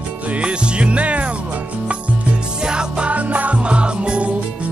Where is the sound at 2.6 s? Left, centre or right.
Centre.